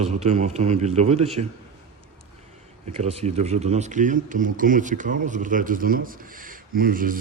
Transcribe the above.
Готуємо автомобіль до видачі. Якраз їде вже до нас клієнт, тому кому цікаво, звертайтесь до нас. Ми вже